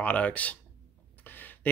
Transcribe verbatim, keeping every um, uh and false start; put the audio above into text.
Products.